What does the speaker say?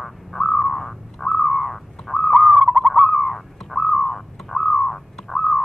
(no speech)